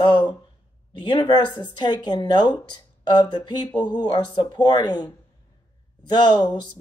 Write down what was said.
So the universe is taking note of the people who are supporting those.